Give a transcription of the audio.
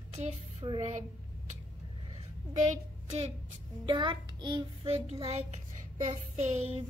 Different. They did not even like the same.